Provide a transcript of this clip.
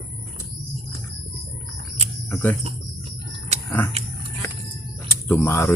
Okay. Tumaro.